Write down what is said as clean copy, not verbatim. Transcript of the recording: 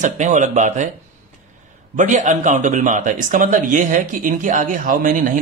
सकते हैं, वो अलग बात है, बट ये अनकाउंटेबल में आता है। इसका मतलब ये है कि इनके आगे how many नहीं।